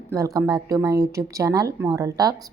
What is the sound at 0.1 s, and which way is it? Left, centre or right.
Speech, centre.